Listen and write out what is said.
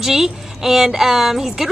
And he's good.